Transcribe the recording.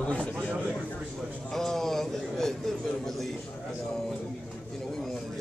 Relief at the end there. A little bit of relief. We wanted.